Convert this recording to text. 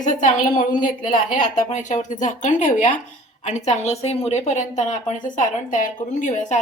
असं चांगलं मळून घेतलेलं आहे. आता आपण ह्याच्यावरती झाकण ठेवूया आणि चांगलंसं हे मुरेपर्यंत ना आपण याचं सारण तयार करून घेऊया.